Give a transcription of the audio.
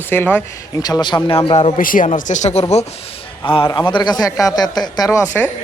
Sell হয়। ইনশাল্লাহ সামনে আমরা আরও বেশি আনার চেষ্টা করব। আর আমাদের কাছে একটা 13 আছে।